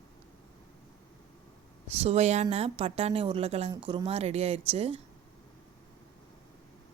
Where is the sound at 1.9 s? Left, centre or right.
Right.